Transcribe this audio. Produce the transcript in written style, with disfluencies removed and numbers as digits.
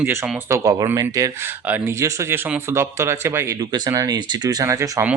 যে সমস্ত গভর্নমেন্টের নিজস্ব যে সমস্ত দপ্তর আছে বা এডুকেশনাল ইনস্টিটিউশন আছে, সমস্ত।